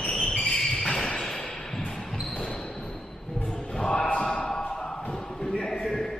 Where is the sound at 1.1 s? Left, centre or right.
Centre.